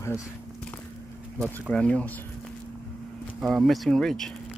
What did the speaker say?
Has lots of granules. Missing ridge.